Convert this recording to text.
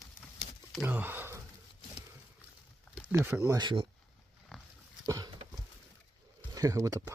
Oh, different mushroom. With the